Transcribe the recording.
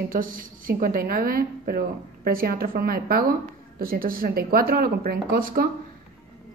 259, pero precio en otra forma de pago, 264, lo compré en Costco.